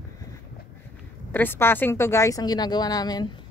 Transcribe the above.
Trespassing to guys ang ginagawa namin.